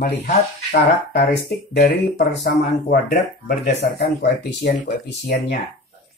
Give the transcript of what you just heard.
Melihat karakteristik dari persamaan kuadrat berdasarkan koefisien-koefisiennya.